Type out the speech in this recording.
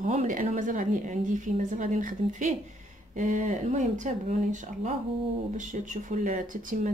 لأنه مازال غادي عندي فيه، مازال غادي نخدم فيه. المهم تابعوني ان شاء الله وباش تشوفوا التتمة.